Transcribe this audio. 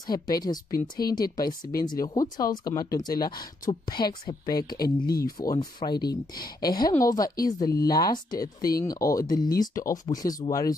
Her bed has been tainted by Sebenzile, who tells KaMadonsela to pack her bag and leave on Friday. A hangover is the last thing or the least of Buhle's worries.